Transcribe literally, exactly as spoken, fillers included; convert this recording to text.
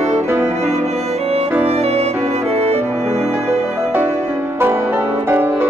(no speech)